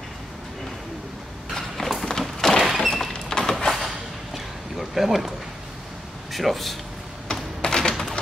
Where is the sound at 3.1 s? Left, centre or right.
Centre.